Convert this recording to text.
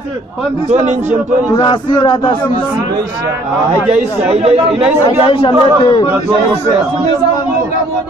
Mtoni nje, mtoni. Tuna hasira hata sisi. Haijaisha, haijaisha, inaisha. Haijaisha, mlete. Unatuogopea.